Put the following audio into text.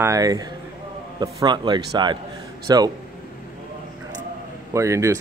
The front leg side. So what you're gonna do is